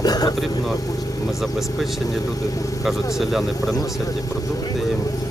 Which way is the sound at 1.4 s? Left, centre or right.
Centre.